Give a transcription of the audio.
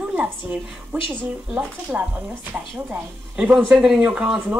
Who loves you, wishes you lots of love on your special day. Keep on sending in your cards.